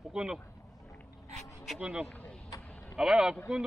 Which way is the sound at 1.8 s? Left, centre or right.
Centre.